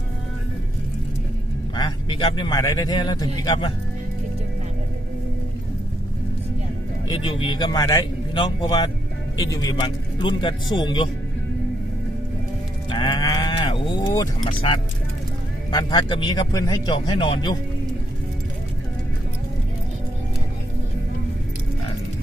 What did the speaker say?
มาปิกอัพนี่มาได้แท้ๆแล้วถึงปิกอัพมา SUV ก็มาได้พี่น้องเพราะว่า SUV บางรุ่นก็สูงอยู่ โอ้ธรรมชาติ บ้านพักก็มีครับเพื่อนให้จองให้นอนอยู่